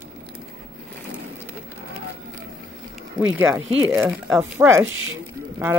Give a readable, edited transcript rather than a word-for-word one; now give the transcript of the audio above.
We got here a fresh, not